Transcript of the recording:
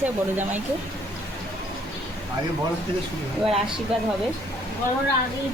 বড় জামাইকে। আগে বড় থেকে শুরু হয়। এবার আশীর্বাদ হবে। বড়র আগে।